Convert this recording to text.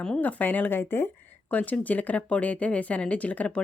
ఇంకా ఫైనల్గా అయితే కొంచెం జీలకర్ర పొడి అయితే వేసానండి. జీలకర్ర పొడి.